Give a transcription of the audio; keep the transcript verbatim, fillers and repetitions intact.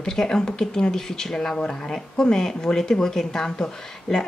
Perché è un pochettino difficile lavorare, come volete voi che intanto la,